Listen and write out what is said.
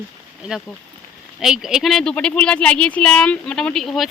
এই দেখো, এখানে দুপাটি ফুল গাছ লাগিয়েছিলাম, মোটামুটি হয়েছে।